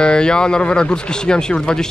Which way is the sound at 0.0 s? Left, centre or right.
Left.